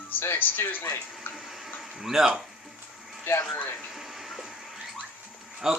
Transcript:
Say excuse me. No. Gaborik.